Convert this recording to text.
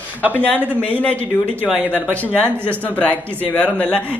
അപ്പൊ ഞാനിത് മെയിനായിട്ട് ഡ്യൂട്ടിക്ക് വാങ്ങിയതാണ്. പക്ഷെ ഞാൻ ജസ്റ്റ് ഒന്ന് പ്രാക്ടീസ് ചെയ്യും, വേറെ ഒന്നല്ല.